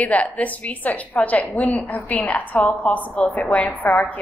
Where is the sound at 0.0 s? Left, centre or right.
Left.